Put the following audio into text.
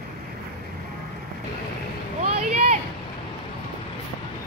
Ôi đi.